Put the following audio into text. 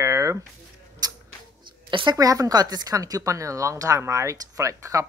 It's like we haven't got this kind of coupon in a long time, right? For like a couple.